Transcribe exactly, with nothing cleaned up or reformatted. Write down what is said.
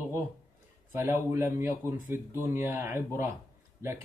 فلو لم يكن في الدنيا عبرة. لكان.